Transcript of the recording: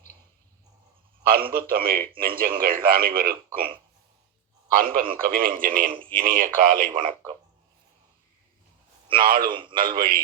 அன்பு தமிழ் நெஞ்சங்கள் அனைவருக்கும் அன்பன் கவிநெஞ்சனின் இனிய காலை வணக்கம். நாளும் நல்வழி.